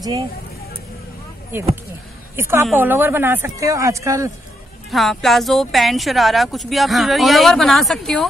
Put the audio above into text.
ये देखिए, इसको आप ऑल ओवर बना सकते हो आजकल। हाँ, प्लाजो, पैंट, शरारा, कुछ भी आप ऑल ओवर बना सकते हो।